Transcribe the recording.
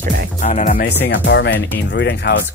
And an amazing apartment in Rittenhouse.